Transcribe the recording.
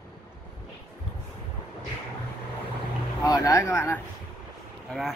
Rồi đấy các bạn ơi. Ra.